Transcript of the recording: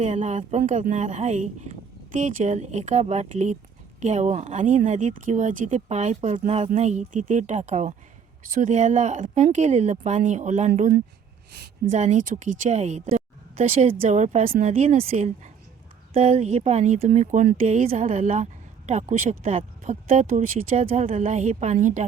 सूर्याला अर्पण करणार आहे ते जल एका बाटलीत घ्यावं आणि नदीत किंवा जिथे पाय पडणार नाही तिथे टाकावं. सूर्याला अर्पण केलेलं पाणी ओलांडून जाणे चुकीचे आहे. तसेच जवळपास नदी नसेल तर हे पाणी तुम्ही कोणत्याही झाडाला टाकू शकतात. फक्त तुळशीच्या झाडाला हे पाणी.